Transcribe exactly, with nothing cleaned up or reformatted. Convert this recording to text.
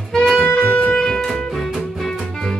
(no speech)